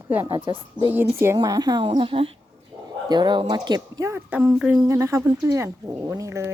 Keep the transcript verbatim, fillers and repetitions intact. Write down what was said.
เพื่อนอาจจะได้ยินเสียงหมาเห่านะคะ เดี๋ยวเรามาเก็บยอดตำลึงกันนะคะเพื่อนๆโหนี่เลย